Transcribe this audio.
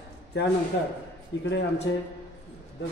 त्यानंतर इकडे आमचे.